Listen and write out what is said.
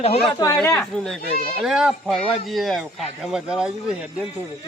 હું તો હેડ્યા. કૂતરું નહીં કર્યું. અરે આ ફરવા જઈએ, ખાધા વધારે આવી ગયું, હેડે ને થોડું.